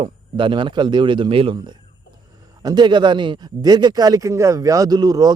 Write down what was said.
దాని వెనకాల దేవుడు ఏదో మేలు ఉంది అంతే కదా అని దీర్ఘకాలికంగా వ్యాధులు, రోగాలు.